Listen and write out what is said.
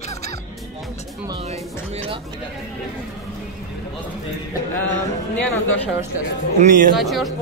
Majko mila. Nije nam došao još test. Nije. Znači još.